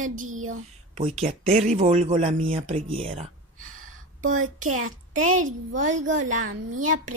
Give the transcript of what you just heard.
Dio. Poiché a te rivolgo la mia preghiera. Poiché a te rivolgo la mia preghiera.